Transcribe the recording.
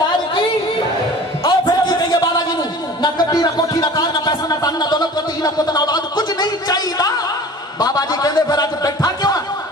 کی۔ آؤ فیر کی کہیے بابا جی نوں؟ نہ گڈی، نہ کوٹھی، نہ کار، نہ پیسہ، نہ دھن، نہ دولت، نہ دھی، نہ پت، نہ اولاد، کجھ نہیں چاہیدا۔ بابا جی کہندے، فیر اج بیٹھا کیوں آ؟